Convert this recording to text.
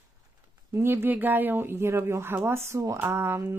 Nie biegają i nie robią hałasu, a